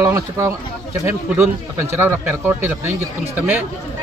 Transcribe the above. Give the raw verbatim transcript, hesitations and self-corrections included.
Long chepong chephem pudun apan cerau raper korte lapneng gitum stame.